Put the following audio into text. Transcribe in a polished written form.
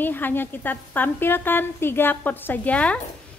Hanya kita tampilkan 3 pot saja.